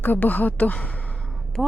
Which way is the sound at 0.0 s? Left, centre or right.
Left.